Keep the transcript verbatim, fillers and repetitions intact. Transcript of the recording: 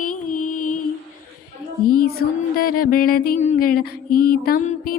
ಈ ಸುಂದರ ಬೆಳದಿಂಗಳ ಈ ತಂಪಿನ.